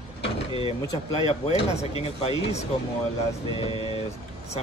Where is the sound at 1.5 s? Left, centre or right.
Centre.